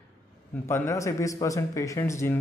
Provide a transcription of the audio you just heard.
15 से 20% पेशेंट्स।